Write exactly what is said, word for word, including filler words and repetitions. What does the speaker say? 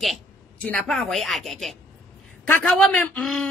Quelqu'un. Tu n'as pas envoyé à quelqu'un. Cacao même. Mm.